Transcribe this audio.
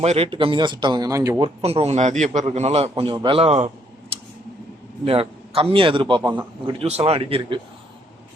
மாதிரி ரேட்டு கம்மி தான் செட் ஆகுங்க. ஏன்னா இங்கே ஒர்க் பண்ணுறவங்க நிறைய பேர் இருக்கனால கொஞ்சம் விலை கம்மியாக எதிர்பார்ப்பாங்க. இங்கிட்டு ஜூஸ் எல்லாம் அடிக்கிருக்கு.